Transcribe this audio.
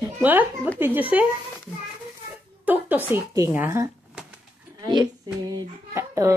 What? What did you say? Talk to Siki nga. I said,